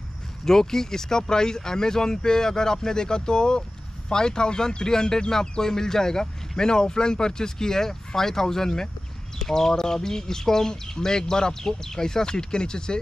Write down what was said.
जो कि इसका प्राइस अमेज़ोन पे अगर आपने देखा तो 5300 में आपको ये मिल जाएगा। मैंने ऑफलाइन परचेज़ की है 5000 में। और अभी इसको मैं एक बार आपको कैसा सीट के नीचे से।